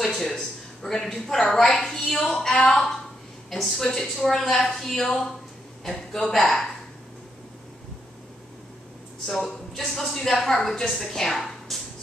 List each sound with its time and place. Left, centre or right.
0.0 s a woman's voice: centre
9.2 s a woman's voice: centre